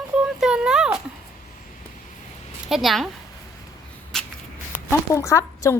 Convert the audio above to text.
ภูมิตื่นแล้ว เฮ็ดหยัง น้องภูมิครับจง